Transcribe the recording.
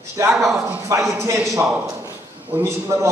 Stärker auf die Qualität schauen und nicht immer nur